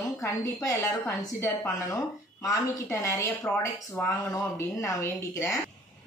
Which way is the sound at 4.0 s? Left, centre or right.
Centre.